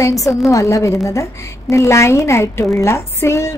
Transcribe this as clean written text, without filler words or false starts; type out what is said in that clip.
Designs ഒന്നും അല്ല വരുന്നത്. ഇങ്ങനെ ലൈനായിട്ടുള്ള സിൽവർ.